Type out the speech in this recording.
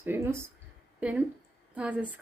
Suyunuz. Benim taze.